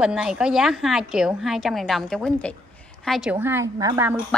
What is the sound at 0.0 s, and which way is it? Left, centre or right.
A woman's voice, centre.